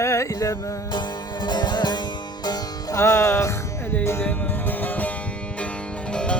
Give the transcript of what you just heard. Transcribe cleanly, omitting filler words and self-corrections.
Eyleme, ah el eyleme.